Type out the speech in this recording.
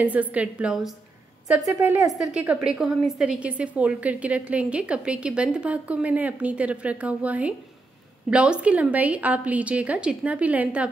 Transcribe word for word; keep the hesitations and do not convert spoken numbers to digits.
Princess cut blouse. सबसे पहले अस्तर के कपड़े को हम इस तरीके से फोल्ड करके रख लेंगे। कपड़े के बंद भाग को मैंने अपनी तरफ रखा हुआ है। ब्लाउज़ की लंबाई आप लीजिएगा, जितना भी लेंथ आप।